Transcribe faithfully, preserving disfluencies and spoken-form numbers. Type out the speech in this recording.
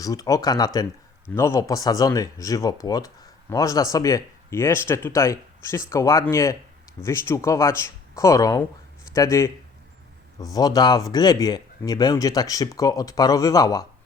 Rzut oka na ten nowo posadzony żywopłot. Można sobie jeszcze tutaj wszystko ładnie wyściółkować korą, wtedy woda w glebie nie będzie tak szybko odparowywała.